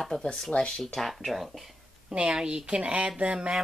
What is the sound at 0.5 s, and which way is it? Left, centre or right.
Speech, left.